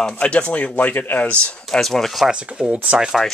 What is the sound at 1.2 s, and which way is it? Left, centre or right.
Speech, left.